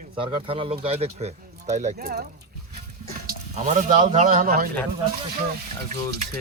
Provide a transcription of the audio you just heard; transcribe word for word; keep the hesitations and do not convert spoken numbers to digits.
সরকার থানার লোক যাই দেখবে তাই লাগবে। আমার জাল ঝাড়া হেন হয়নি। চলছে।